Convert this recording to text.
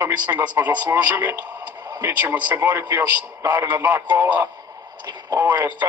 Mislim da smo zaslužili. Mi ćemo se boriti još naredna dva kola. Ovo je